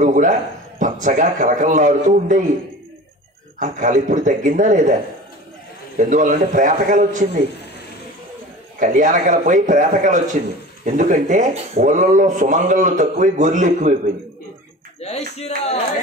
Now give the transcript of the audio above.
కూడా పచ్చగా కలకలలాడుతూ ఉండేవి. ఆ కళ ఇప్పుడు తగ్గిందా లేదా? ఎందువల్లంటే ప్రేతకళ వచ్చింది. కళ్యాణ కళ పోయి ప్రేతకళ వచ్చింది. ఎందుకంటే ఊళ్ళల్లో సుమంగళ్ళు తక్కువై గొర్రెలు ఎక్కువైపోయింది.